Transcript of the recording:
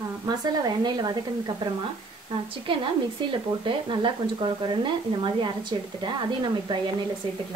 மசாலாவை எண்ணெயில் வதக்கினதுக்கப்புறமா சிக்கனை மிக்சியில் போட்டு நல்லா கொஞ்சம் கொர கொரன்னு இந்த மாதிரி அரைச்சி எடுத்துட்டேன். அதையும் நம்ம இப்போ எண்ணெயில் சேர்த்துக்கலாம்.